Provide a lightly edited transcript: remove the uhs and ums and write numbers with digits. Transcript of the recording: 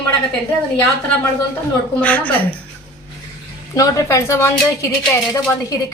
ಮಾಡಕತ್ತೇನ್ರಿ. ಅದನ್ನ ಯಾವ ಥರ ಮಾಡೋದು ಅಂತ ನೋಡ್ಕೊಂಬರೋಣ ಬರ್ರಿ. ನೋಡ್ರಿ ಫ್ರೆಂಡ್ಸ್, ಒಂದು ಹಿರಿಕಾಯಿ ರೀ ಅದು. ಒಂದು.